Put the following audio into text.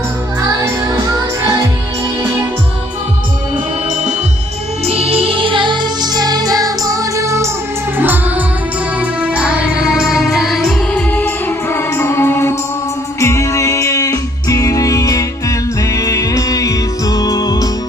అనుగ్రహింపుము. నీ రక్షణమును మాకు అనుగ్రహింపుము. కిరియే కిరియే ఎలేయిసోన్.